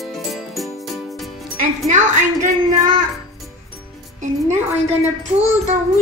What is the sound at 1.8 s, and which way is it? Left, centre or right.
Speech, right.